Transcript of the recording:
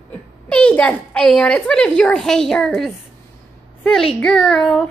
Edith Ann, it's one of your hairs. Silly girl.